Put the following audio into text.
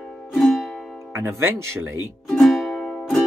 And eventually,